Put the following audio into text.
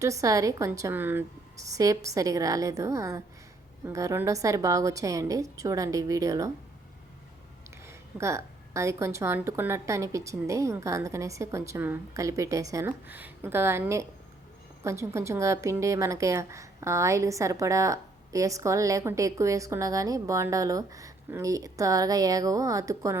First సారి కొంచెం shape సరిగా రాలేదు, ఇంకా రెండోసారి బాగా వచ్చాయండి. చూడండి వీడియోలో. ఇంకా అది కొంచెం అంటుకున్నట్టు అనిపించింది, ఇంకా అందుకనేసి కొంచెం కలిపెట్టేసాను. ఇంకా అన్నీ కొంచెం కొంచెంగా పిండి మనకి ఆయిల్ సరిపడా వేసుకోవాలి, లేకుంటే ఎక్కువ వేసుకున్నా కానీ బోండాలు త్వరగా ఏగవు, అతుక్కొని.